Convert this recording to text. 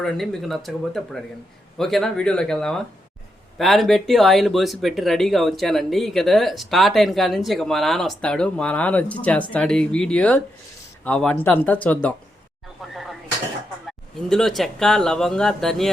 చూడండి, మీకు నచ్చకపోతే అప్పుడు అడగండి. ఓకేనా? వీడియోలోకి వెళ్దామా? ప్యాన్ పెట్టి ఆయిల్ పోసి పెట్టి రెడీగా ఉంచానండి. ఇక స్టార్ట్ అయిన కాడ నుంచి ఇక మా నాన్న వస్తాడు. మా నాన్న వచ్చి చేస్తాడు ఈ వీడియో. ఆ వంట అంతా చూద్దాం. ఇందులో చెక్క, లవంగ, ధనియా.